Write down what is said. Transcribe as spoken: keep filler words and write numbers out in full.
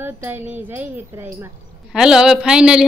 બધાયને જય હિતરાઈમાં. હાલો હવે ફાઇનલી.